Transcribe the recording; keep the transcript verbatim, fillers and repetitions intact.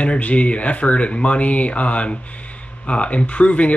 Energy and effort and money on uh, improving.